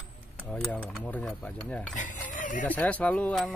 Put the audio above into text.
Oh ya, murnya Pak John ya. Lidah saya selalu.